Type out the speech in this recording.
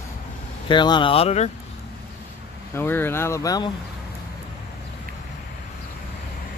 Carolina Auditor. And we're in Alabama.